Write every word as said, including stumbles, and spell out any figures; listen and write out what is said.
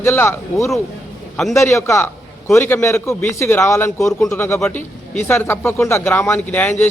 ప్రజల ఊరు అందరి యొక్క కోరిక మేరకు బీసీకి రావాలని కోరుకుంటున్నాం కాబట్టి ఈసారి తప్పకుండా గ్రామానికి న్యాయం చేసి.